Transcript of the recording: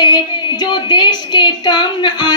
जो देश के काम न आए।